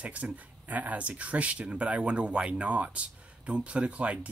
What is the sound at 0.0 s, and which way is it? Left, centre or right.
Speech, right.